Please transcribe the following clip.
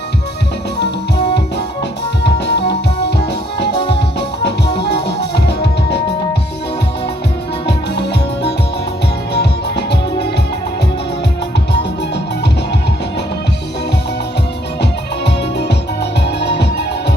(no speech)